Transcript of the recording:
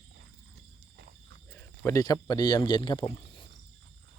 สวัสดีครับสวัสดียามเย็นครับผม